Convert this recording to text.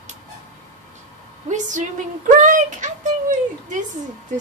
We swimming great. I think we this.